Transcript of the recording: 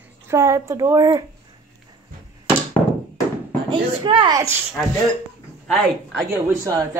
Right at the door. And you scratched. I do it. Hey, I get which side.